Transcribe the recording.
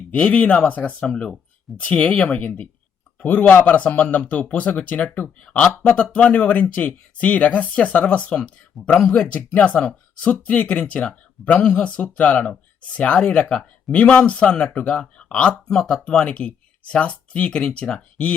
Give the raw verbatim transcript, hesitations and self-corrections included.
దేవీనామ సహస్రంలో ధ్యేయమయ్యింది. పూర్వాపర సంబంధంతో పూసగుచ్చినట్టు ఆత్మతత్వాన్ని వివరించే శ్రీ రహస్య సర్వస్వం బ్రహ్మ జిజ్ఞాసను సూత్రీకరించిన బ్రహ్మ సూత్రాలను శారీరక మీమాంస అన్నట్టుగా ఆత్మతత్వానికి శాస్త్రీకరించిన ఈ.